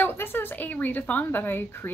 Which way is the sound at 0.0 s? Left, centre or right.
Left.